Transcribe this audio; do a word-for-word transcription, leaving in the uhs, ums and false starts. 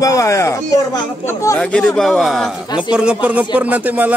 Bawah ya. Ngepur, Pak, ngepur. Lagi di bawah. Ngepur, ngepur, ngepur nanti malam.